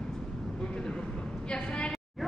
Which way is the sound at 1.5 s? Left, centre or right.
Left.